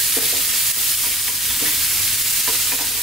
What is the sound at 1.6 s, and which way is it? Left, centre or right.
Stir, centre.